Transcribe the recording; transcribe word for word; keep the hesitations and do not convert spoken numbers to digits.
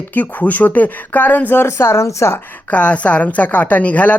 इतकी खुश होते, कारण जर सारंगचा का सारंगचा काटा निघाला.